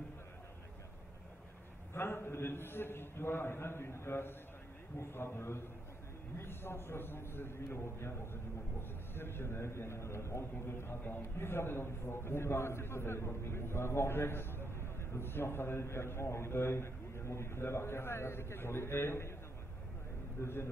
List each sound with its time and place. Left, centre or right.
2.0 s a man's voice: left
20.4 s a man's voice: left